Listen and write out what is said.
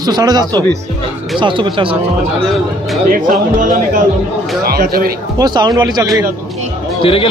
750, 750। एक साउंड वाला निकाल दो। वो साउंड वाली चक्री। तेरे।